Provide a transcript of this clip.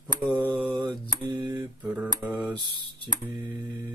Господи, прости.